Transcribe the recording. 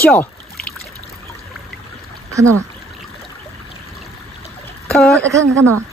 笑，看到了，看到了，看到了。